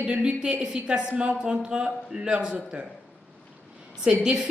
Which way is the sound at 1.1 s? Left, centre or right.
Right.